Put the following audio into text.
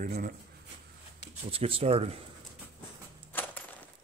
In it. So let's get started.